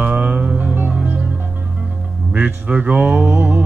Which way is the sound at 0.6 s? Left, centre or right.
Right.